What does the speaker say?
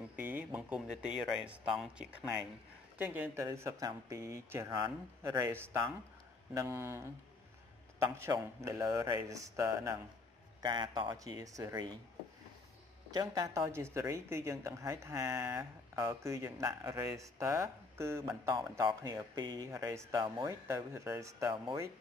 ពីបង្គំនាទី resistance ជាខ្នែង។ អញ្ចឹងយើងទៅសិក្សាអំពីចរន្ត resistance និងតង់ស្យុងដែលលើ resistor ហ្នឹងការតជាស៊េរី។ អញ្ចឹងការតជាស៊េរីគឺយើងដឹងហើយថាគឺយើងដាក់ resistor គឺបន្តបន្តគ្នាពី resistor 1ទៅ resistor 1។